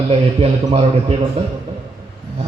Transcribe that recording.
AP Anilkumar അവിടെ എത്തിയിട്ടുണ്ട്.